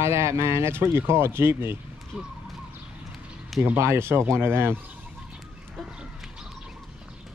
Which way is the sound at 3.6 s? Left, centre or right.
Right.